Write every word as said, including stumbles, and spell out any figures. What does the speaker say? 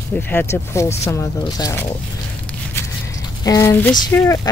We've had to pull some of those out. And this year